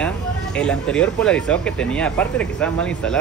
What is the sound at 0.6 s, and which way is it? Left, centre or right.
Speech, centre.